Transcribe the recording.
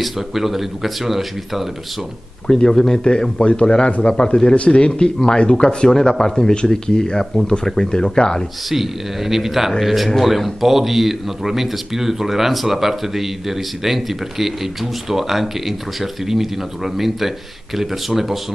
È quello dell'educazione della civiltà delle persone. Quindi ovviamente un po' di tolleranza da parte dei residenti, ma educazione da parte invece di chi appunto frequenta i locali. Sì, è inevitabile, ci vuole un po' di naturalmente spirito di tolleranza da parte dei residenti, perché è giusto anche entro certi limiti naturalmente che le persone possano